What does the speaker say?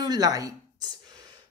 Late.